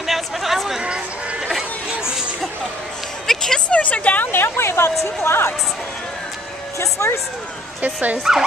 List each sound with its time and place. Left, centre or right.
0.0 s a sound: centre
1.4 s chatter: centre
3.3 s music: centre
3.6 s a sound: left
4.3 s speech: left
7.0 s speech: left
7.8 s speech: right
8.2 s speech: centre